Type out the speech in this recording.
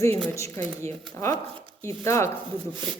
Резиночка є, так? І так буду.